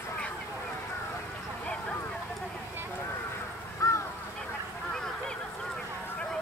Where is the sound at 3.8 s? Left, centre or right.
Left.